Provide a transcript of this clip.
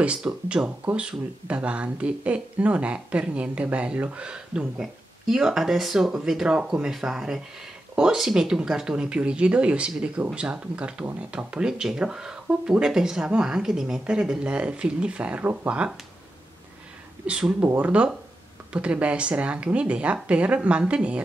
Questo gioco sul davanti e non è per niente bello. Dunque, io adesso vedrò come fare. O si mette un cartone più rigido, io si vede che ho usato un cartone troppo leggero, oppure pensavo anche di mettere del fil di ferro qua sul bordo, potrebbe essere anche un'idea per mantenere.